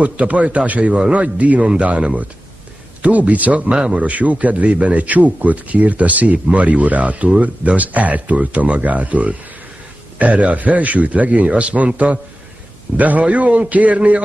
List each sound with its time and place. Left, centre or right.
0.0 s speech: right
3.7 s a man's voice: right
4.0 s speech: right